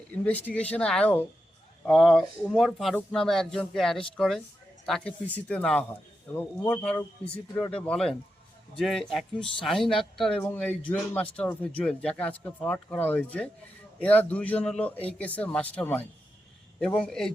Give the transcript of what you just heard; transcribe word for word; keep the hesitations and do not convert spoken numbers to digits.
ইনভেস্টিগেশনে আয়ও উমর ফারুক নামে একজনকে অ্যারেস্ট করে, তাকে পিসিতে নেওয়া হয় এবং উমর ফারুক পিসি পিরিয়ডে বলেন যে অ্যাকিউজ শাহিন আক্তার এবং এই জুয়েল মাস্টার ওরফে জুয়েল, যাকে আজকে ফরওয়ার্ড করা হয়েছে, এরা দুইজন হলো এই কেসের মাস্টার মাইন্ড এবং এই।